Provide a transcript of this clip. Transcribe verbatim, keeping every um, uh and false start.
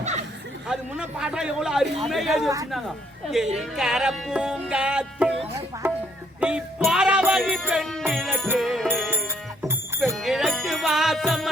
அது முன்ன பாட்டா எவ்வளவு அருமையா எழுதி வச்சிருந்தாங்க. எரிக்கர பூங்காத்து நீ போற வழி பெண் கிழக்கு, பெண் கிழக்கு வாசம்.